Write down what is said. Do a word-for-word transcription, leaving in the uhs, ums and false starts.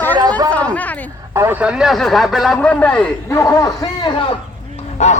สีดาฟาร์ม สองนะคะนี่ เอาสัญญาซื้อขายไปรับเงินได้อยู่คอกซี่ครับ อ่า